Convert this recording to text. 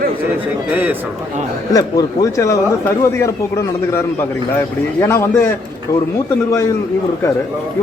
இல்ல, ஒரு பொதுச் செயலாளர் வந்து சர்வதிகார போக்குடன் நடந்துக்கிறாருன்னு பாக்குறீங்களா எப்படி? ஏன்னா வந்து ஒரு மூத்த நிர்வாகிகள் இவர் இருக்காரு.